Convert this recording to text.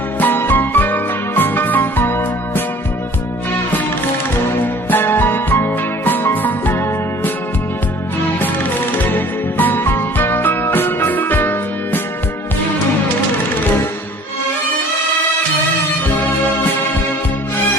(no speech)